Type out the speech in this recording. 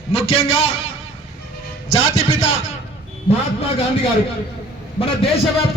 ముఖ్యంగా జాతిపిత మహాత్మా గాంధీ గారు మన దేశవ్యాప్త.